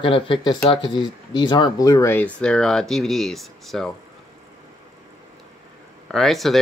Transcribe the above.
Gonna pick this up because these aren't Blu-rays, they're DVDs. So, all right, so